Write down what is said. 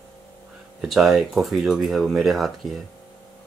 ये चाय कॉफ़ी जो भी है वो मेरे हाथ की है।